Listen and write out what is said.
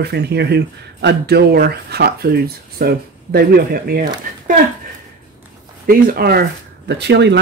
Boyfriend here who adore hot foods, so they will help me out. These are the chili.